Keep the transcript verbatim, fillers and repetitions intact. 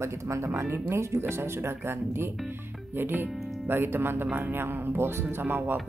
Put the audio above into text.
Bagi teman-teman, ini juga saya sudah ganti. Jadi bagi teman-teman yang bosen sama wallpaper.